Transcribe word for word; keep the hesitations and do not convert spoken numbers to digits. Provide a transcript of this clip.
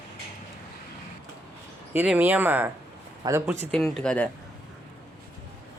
இரு மியாமா, அதை பிடிச்சி தின்னுட்டுக்காத.